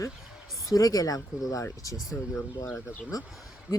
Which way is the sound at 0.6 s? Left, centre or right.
Left.